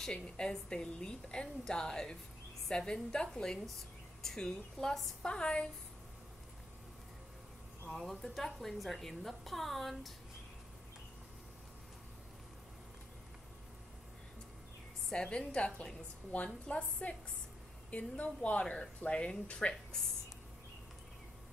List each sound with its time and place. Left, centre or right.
0.0 s a woman's voice: centre
5.2 s a woman's voice: centre
7.9 s a woman's voice: centre
15.1 s a woman's voice: centre